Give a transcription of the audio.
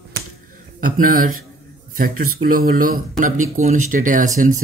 আপনার ফ্যাক্টরসগুলো হলো আপনি কোন স্টেটে আছেন।